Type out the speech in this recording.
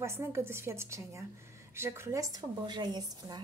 Własnego doświadczenia, że Królestwo Boże jest w nas.